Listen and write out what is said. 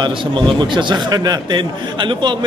Para sa mga magsasaka natin. Ano po ang